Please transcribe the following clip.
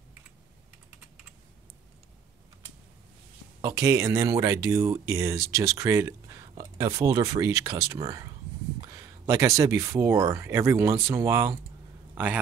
Okay, and then what I do is just create a folder for each customer. Like I said before, every once in a while I have